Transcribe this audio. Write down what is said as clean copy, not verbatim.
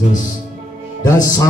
That's.